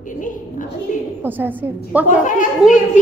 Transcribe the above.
Ini apa sih? Posesif. Posesif.